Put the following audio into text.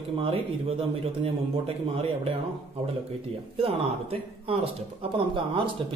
മാറി 20 25 മുമ്പോട്ടേക്ക് മാറി എവിടെയാണോ അവിടെ ലൊക്കേറ്റ് ചെയ്യാം. ഇതാണ് ആദ്യത്തെ 6 സ്റ്റെപ്പ്. അപ്പോൾ നമുക്ക് 6 സ്റ്റെപ്പ്.